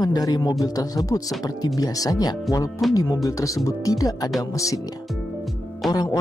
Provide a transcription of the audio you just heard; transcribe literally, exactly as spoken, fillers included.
Mengendarai mobil tersebut seperti biasanya, walaupun di mobil tersebut tidak ada mesinnya. Orang-orang.